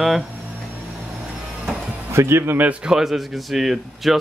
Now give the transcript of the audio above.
Forgive the mess, guys. As you can see, it just